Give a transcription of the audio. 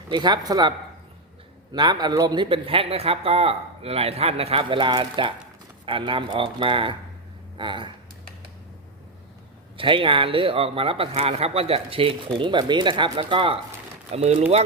นี่ครับสำหรับ น้ำอัดลมที่เป็นแพ็คนะครับ ก็หลายท่านนะครับ เวลาจะ นำออกมา ใช้งานหรือออกมารับประทานครับ ก็จะฉีกถุงแบบนี้นะครับ แล้วก็เอามือล้วง